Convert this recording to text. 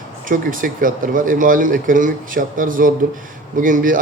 Çok yüksek fiyatları var. Malum ekonomik şartlar zordur. Bugün bir